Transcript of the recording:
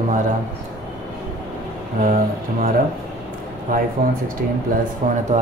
हमारा iPhone 16 plus phone है। तो।